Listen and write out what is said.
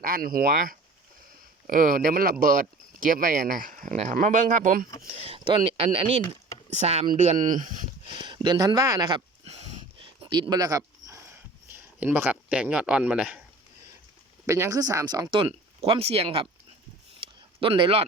อั้นหัว เดี๋ยวมันระเบิดเก็บไว้อะนะครับมาเบิ้งครับผม ต้นนี้อันนี้3 เดือน เดือนธันวานะครับ ติดมาแล้วครับ เห็นป่ะครับ แตกยอดอ่อนมาเลย เป็นอย่างคือสามสองต้น ความเสี่ยงครับ ต้นใดรอด